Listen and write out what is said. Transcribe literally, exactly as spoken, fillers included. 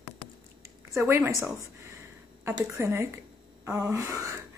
Because I weighed myself at the clinic. Um,